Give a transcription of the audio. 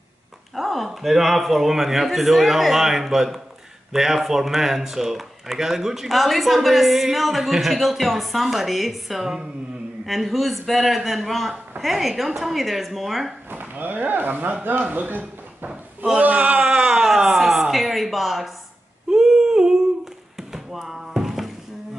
Oh. They don't have for women. You have to do it online, but they have for men. So I got a Gucci Guilty. At least I'm gonna smell the Gucci Guilty on somebody. So, and who's better than Ron? Hey, don't tell me there's more. Oh yeah, I'm not done. Look at. Oh no, that's a scary box. Woo. Wow.